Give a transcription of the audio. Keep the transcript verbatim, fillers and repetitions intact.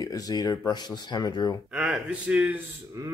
Ozito brushless hammer drill. Alright, this is